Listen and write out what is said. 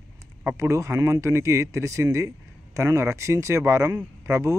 అప్పుడు హనుమంతునికి తెలిసింది, తనను రక్షించే భారం ప్రభువు.